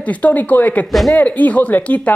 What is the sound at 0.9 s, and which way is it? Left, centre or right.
Speech, centre.